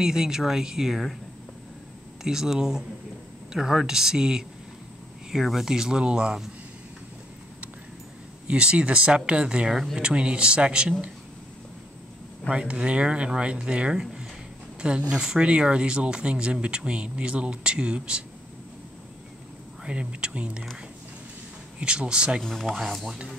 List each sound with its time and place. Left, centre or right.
0.0 s speech: centre
2.2 s speech: centre
8.5 s speech: centre
12.4 s speech: right
19.8 s speech: right
21.7 s speech: right
22.4 s speech: centre
22.7 s speech: centre